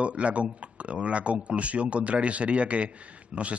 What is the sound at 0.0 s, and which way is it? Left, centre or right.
A man's voice, right.